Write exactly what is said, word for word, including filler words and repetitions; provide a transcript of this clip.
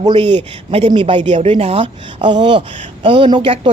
บุรี ไม่ได้มีใบเดียวด้วยนะ เออ เออ นกยักษ์ตัว